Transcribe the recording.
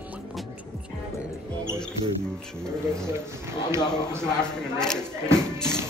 But I'm gonna talk to you later. What's good, YouTube, man? I'm not African American.